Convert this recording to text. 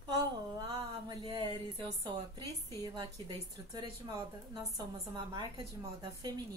Olá, mulheres! Eu sou a Priscila, aqui da Estrutura de Moda. Nós somos uma marca de moda feminina.